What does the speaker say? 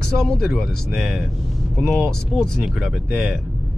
X1 モデルはですね、このスポーツに比べて